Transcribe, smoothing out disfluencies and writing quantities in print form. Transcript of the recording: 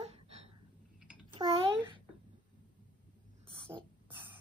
5, 6.